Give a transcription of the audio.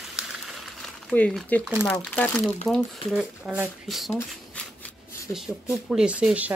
Pour éviter que ma pâte ne gonfle à la cuisson et surtout pour laisser échapper.